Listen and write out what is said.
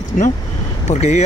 ¿no? Porque yo